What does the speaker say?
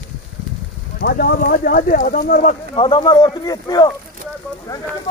Hadi abi hadi hadi. Adamlar bak. Adamlar hortum yetmiyor.